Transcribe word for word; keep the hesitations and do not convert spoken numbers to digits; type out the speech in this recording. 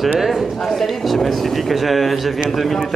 Je me suis dit que je, je viens deux minutes.